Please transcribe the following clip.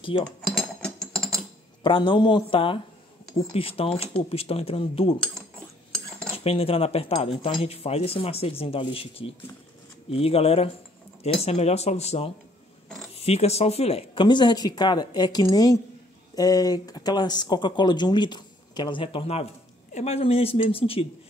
Aqui, ó. Pra não montar o pistão, tipo, o pistão entrando duro, o pistão entrando apertado. Então a gente faz esse macetezinho da lixa aqui. E, galera, essa é a melhor solução. Fica só o filé. Camisa retificada é que nem aquelas Coca-Cola de 1 litro, que elas retornavam. É mais ou menos esse mesmo sentido.